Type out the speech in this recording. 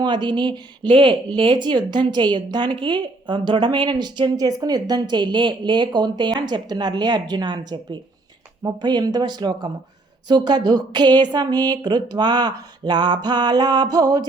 అదిని. లే, లేచి యుద్ధం చేయి, యుద్ధానికి దృఢమైన నిశ్చయం చేసుకుని యుద్ధం చేయి, లే లే కౌంతేయ అని చెప్తున్నారు, లే అర్జున అని చెప్పి. 38వ శ్లోకము. సుఖ దుఃఖే సమే కృత్వా లాభాలాభౌ.